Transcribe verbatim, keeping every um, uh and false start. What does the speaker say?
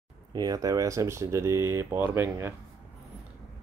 Iya, T W S-nya bisa jadi power bank ya.